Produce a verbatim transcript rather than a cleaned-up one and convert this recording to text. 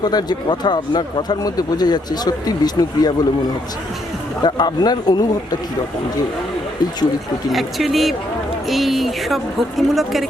কথার যে কথা আপনার কথার মধ্যে বোঝা যাচ্ছে সত্যি বিষ্ণুপ্রিয়া বলে মনে হচ্ছে। তা আপনার অনুভবটা কীরকম যে এই চরিত্রটি নিয়ে? অ্যাকচুয়ালি এই সব ভক্তিমূলক ক্যারেক্টার।